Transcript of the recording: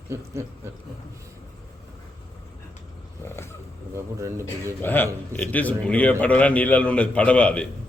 ఒకప్పుడు రెండు BJP. At least మునిగే పడవ నీళ్ళల్లో ఉన్నది పడవ అది.